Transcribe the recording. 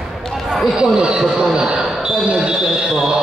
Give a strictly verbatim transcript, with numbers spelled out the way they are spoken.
I koniec spotkania. Pewne zwycięstwo.